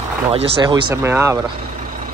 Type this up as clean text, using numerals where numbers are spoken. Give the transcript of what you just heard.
No vaya ese y se me abra.